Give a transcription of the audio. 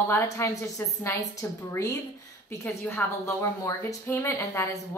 A lot of times it's just nice to breathe because you have a lower mortgage payment, and that is